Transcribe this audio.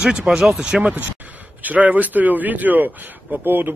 Скажите, пожалуйста, чем это? Вчера я выставил видео по поводу.